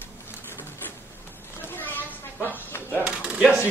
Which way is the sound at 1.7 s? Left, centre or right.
Left.